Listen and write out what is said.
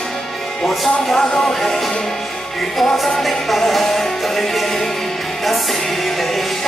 和裝假高興，如果真的不對勁，那是你。